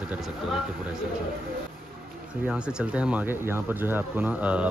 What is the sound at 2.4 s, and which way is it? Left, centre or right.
Speech, centre.